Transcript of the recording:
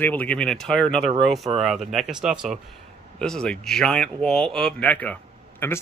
Able to give me an entire another row for the NECA stuff, so this is a giant wall of NECA. And this